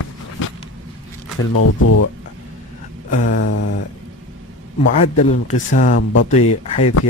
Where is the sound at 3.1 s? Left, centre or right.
Left.